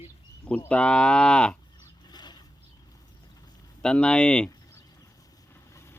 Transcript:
คุณตา ตาใน